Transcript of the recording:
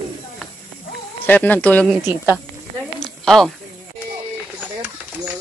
Sarap ng tulog ni tita. Oh.